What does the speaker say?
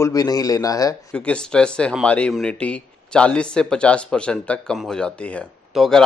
भी नहीं लेना है, क्योंकि स्ट्रेस से हमारी इम्यूनिटी 40 से 50% तक कम हो जाती है। तो अगर